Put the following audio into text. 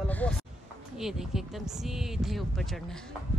ये देखिए एकदम सीधे ऊपर चढ़ना है।